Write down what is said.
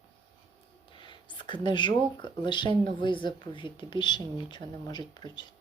З книжок лише Новий Заповіт, і більше нічого не можуть прочитати.